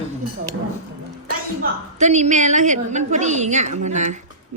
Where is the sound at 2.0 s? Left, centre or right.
Right.